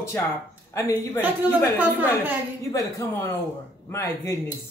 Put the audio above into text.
Chop. I mean, you better come on over. My goodness.